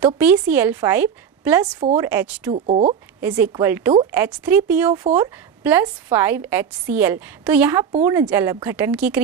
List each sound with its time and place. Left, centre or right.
0.0 s a woman's voice: centre
2.5 s speech: right
3.2 s a woman's voice: centre